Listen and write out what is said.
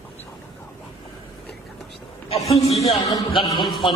Aphrang sini ang kan phan.